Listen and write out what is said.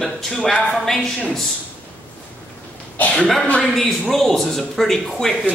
But two affirmations. Remembering these rules is a pretty quick and